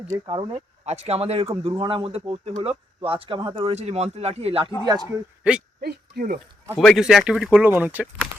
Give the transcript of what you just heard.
যে কারণে আজকে আমাদের এরকম দুর্ঘটনার মধ্যে পড়তে হলো। তো আজকে আমার হাতে রয়েছে যে মন্ত্রের লাঠি, এই লাঠি দিয়ে আজকে এই কি হলো? সবাই কিছু অ্যাক্টিভিটি করলো মনে হচ্ছে।